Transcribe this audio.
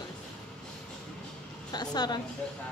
Sak sarang.